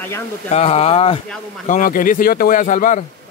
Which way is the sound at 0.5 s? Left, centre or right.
Left.